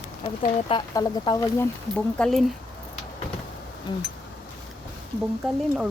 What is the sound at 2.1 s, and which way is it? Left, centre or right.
Speech, centre.